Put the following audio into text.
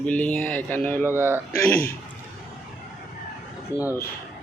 বিল্ডিংয়ে এখানে হলো আপনার।